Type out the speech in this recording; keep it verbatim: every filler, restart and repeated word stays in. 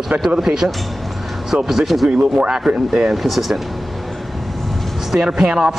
Perspective of the patient, so position is gonna be a little more accurate and, and consistent. Standard PanOptix.